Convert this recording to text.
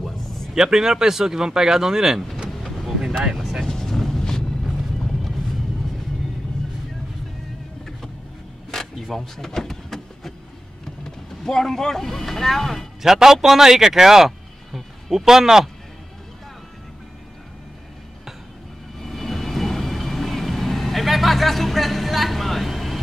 E a primeira pessoa que vamos pegar é a Dona Irene. Vou vendar ela, certo? E vamos sentar. Bora, bora. Já tá o pano aí, Keké, ó. O pano, ó. Aí vai fazer a surpresa das mães.